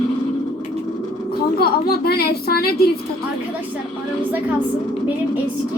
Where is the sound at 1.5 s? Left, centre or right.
Left.